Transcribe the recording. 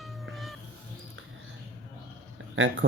এখন।